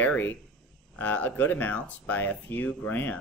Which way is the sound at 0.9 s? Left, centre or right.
Left.